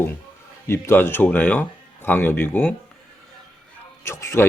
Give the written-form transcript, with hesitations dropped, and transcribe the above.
잎도 아주 좋으네요. 광엽이고 촉수가.